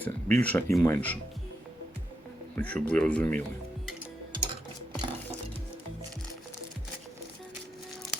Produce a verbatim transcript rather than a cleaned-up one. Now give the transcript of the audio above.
Більша і менша. Щоб ви розуміли.